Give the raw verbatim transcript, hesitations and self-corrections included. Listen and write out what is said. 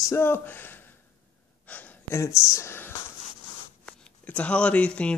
So, and it's, it's a holiday themed.